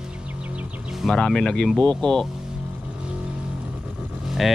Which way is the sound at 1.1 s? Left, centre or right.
Centre.